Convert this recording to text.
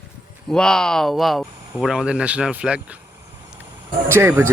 Wow wow, উপরে আমাদের national flag. জয়।